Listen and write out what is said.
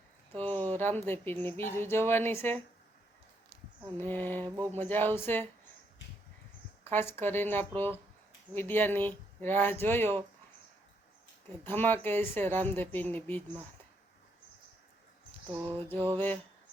તો રામદેવ પીરની બીજ ઉજવવાની છે અને બહુ મજા આવશે. ખાસ કરીને આપણો વિડિયાની રાહ જોયો કે ધમાકે છે રામદેવ પીરની બીજમાં. તો જો હવે.